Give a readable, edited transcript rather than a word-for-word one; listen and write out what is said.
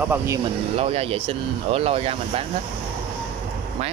Có bao nhiêu mình lôi ra vệ sinh, ở lôi ra mình bán hết. Máy.